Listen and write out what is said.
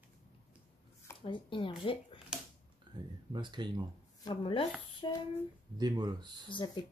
Vas-y, énergie. Allez, Mascaïman. Ramoloss. Démolosse. Zapé.